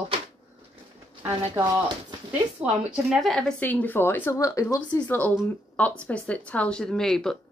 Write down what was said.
And I got this one, which I've never ever seen before. It loves his little octopus that tells you the mood, but